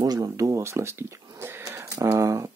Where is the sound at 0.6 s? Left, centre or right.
Right.